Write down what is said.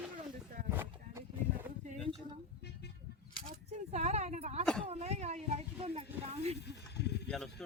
కూడా ఉంది sir, paddy cleaner చేయించినాం. వచ్చింది సార్, ఆయన రాసుకోలే. ఇక ఈ రైతు బంధు దగ్గర. ఇవాళ.